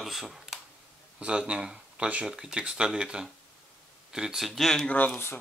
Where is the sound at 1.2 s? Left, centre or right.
Right; by 4.7 s centre.